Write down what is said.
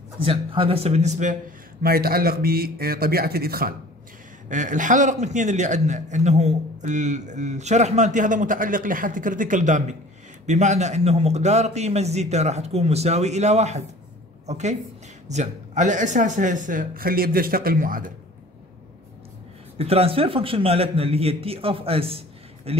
زين، هذا هسه بالنسبة ما يتعلق بطبيعة الإدخال. الحالة رقم 2 اللي عندنا انه الشرح مالتي هذا متعلق لحاله critical damping، بمعنى انه مقدار قيمة zeta راح تكون مساوي إلى 1. okay، زين، على أساس هسه خلي ابدا اشتق المعادلة. ال transfer function مالتنا اللي هي T of S. اللي.